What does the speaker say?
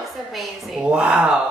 It's amazing. Wow.